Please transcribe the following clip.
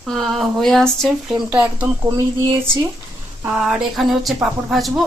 হয়ে আসছে, ফ্লেমটা একদম কমিয়ে দিয়েছি। আর এখানে হচ্ছে পাঁপড় ভাজবো।